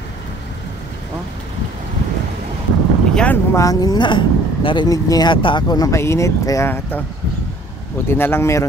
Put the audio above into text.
Oh. Ayan, humangin na. Narinig niya yata ako na mainit. Kaya ito. Buti na lang meron.